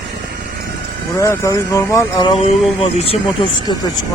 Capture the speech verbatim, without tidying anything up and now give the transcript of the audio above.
Buraya tabii normal araba yolu olmadığı için motosikletle çıkmak.